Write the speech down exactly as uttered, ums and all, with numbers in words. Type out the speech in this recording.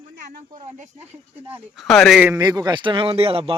అన్నం కూర వండేసిన తినాలి. అరే, మీకు కష్టమే ఉంది కదా.